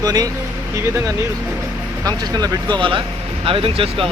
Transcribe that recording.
ఈ విధంగా నీరు క్రమశిక్షణలో పెట్టుకోవాలా, ఆ విధంగా చేసుకోవాలి.